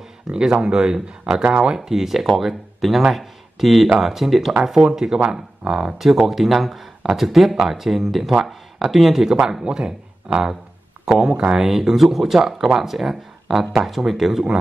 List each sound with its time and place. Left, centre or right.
0.3 s speech: right
1.9 s speech: centre
5.9 s speech: centre